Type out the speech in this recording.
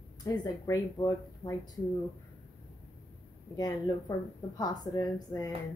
It's a great book, like, to, again, look for the positives and